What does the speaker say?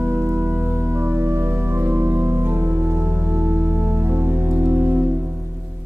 (no speech)